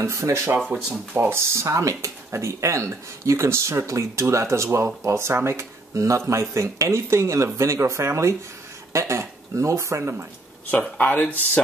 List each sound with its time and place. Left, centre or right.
0.0 s speech: right
11.0 s speech: left